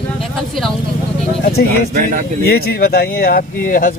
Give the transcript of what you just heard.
मैं कल फिर आऊँगी उनको देने। अच्छा, ये चीज़ बताइए, आपकी।